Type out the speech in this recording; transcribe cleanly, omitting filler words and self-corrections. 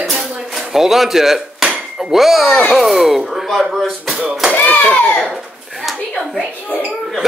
Hold on to it. Whoa! Everybody brace themselves. Yeah. He gonna break it.